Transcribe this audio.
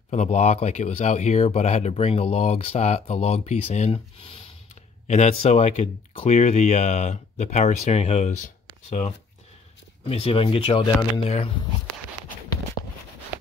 from the block, like it was out here, but I had to bring the log piece in, and that's so I could clear the power steering hose. So let me see if I can get y'all down in there.